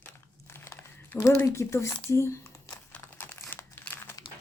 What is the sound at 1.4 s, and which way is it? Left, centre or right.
Speech, left.